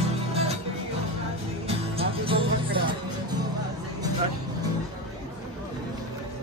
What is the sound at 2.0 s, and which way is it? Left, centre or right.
Music, centre.